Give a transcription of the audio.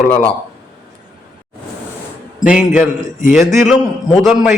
கொள்ளலாம். நீங்கள் எதிலும் முதன்மை.